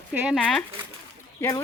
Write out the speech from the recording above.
เคนะ อย่ารู้